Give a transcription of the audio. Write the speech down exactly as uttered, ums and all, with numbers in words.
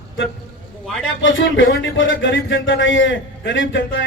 तर वाड्यापासून भिवंडीपर्यंत गरीब जनता नाहीये, गरीब जनता.